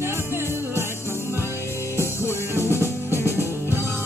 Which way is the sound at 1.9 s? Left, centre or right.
Left.